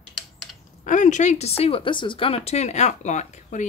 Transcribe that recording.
I'm intrigued to see what this is going to turn out like. What do